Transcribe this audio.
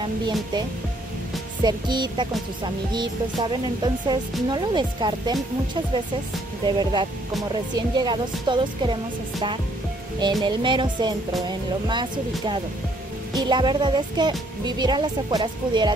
Ambiente cerquita con sus amiguitos, ¿saben? Entonces no lo descarten. Muchas veces, de verdad, como recién llegados, todos queremos estar en el mero centro, en lo más ubicado. Y la verdad es que vivir a las afueras pudiera